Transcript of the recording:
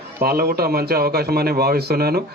వాళ్ళు కూడా మంచి అవకాశం అని భావిస్తున్నాను.